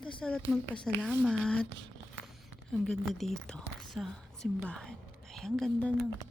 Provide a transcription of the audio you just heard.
Dasal at magpasalamat. Ang ganda dito sa simbahan. Ay, ang ganda ng